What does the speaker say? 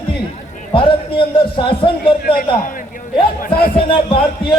ભારતની અંદર શાસન કરતા હતા. એ જ શાસન આ ભારતીય.